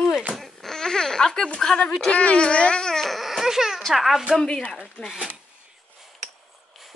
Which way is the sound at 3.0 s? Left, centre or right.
Centre.